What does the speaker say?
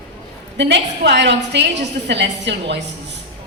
The next choir on stage is the Celestial Voices.